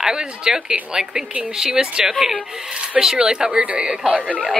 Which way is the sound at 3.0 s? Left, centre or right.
Centre.